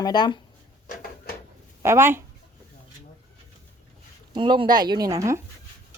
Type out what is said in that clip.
แม่ดำ ไปไว้ มึงลงได้อยู่นี่นะฮะ